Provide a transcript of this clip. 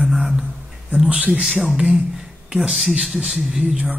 Eu não sei se alguém que assiste esse vídeo.